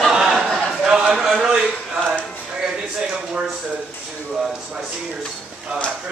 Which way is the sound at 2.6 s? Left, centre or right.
Centre.